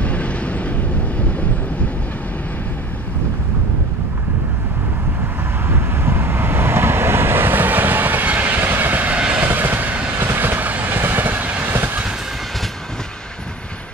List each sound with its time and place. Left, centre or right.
0.0 s vehicle: left
5.7 s vehicle: right
8.6 s vehicle: right
9.4 s train: right
10.1 s train: right
11.0 s train: right
11.7 s vehicle: right